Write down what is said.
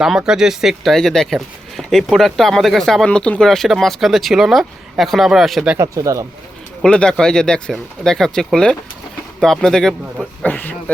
ধামাকা যে সেটটা, এই যে দেখেন, এই প্রোডাক্টটা আমাদের কাছে আবার নতুন করে আসে। এটা মাঝখানে ছিল না, এখন আবার আসে। দেখাচ্ছে, দাঁড়ান খুলে দেখো। এই যে দেখছেন, দেখাচ্ছে খুলে। তো আপনাদেরকে।